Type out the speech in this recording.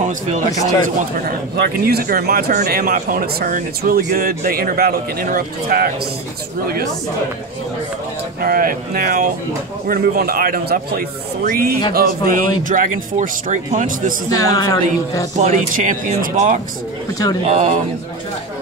Opponent's field. I can only use it once per turn. So I can use it during my turn and my opponent's turn. It's really good. They enter battle, can interrupt attacks. It's really good. Alright, now we're going to move on to items. I play 3 of the Dragon Force Straight Punch. This is the one from the Buddy Champions box.